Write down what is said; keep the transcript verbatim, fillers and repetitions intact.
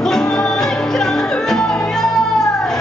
I can't.